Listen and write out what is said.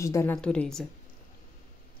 Da natureza.